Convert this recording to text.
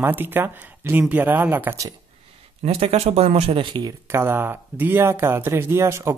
Automática limpiará la caché. En este caso podemos elegir cada día, cada 3 días o